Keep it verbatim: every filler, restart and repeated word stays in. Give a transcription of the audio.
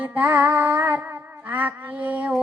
ધાર કાકી.